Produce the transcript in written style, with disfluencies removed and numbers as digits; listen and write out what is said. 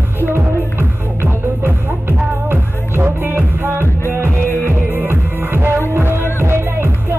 Trôi mà luôn khát khao cho tiếng tháng ngày theo mưa rơi lạnh.